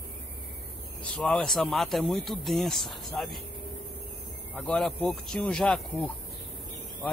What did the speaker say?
Pessoal, essa mata é muito densa, sabe? Agora há pouco tinha um jacu.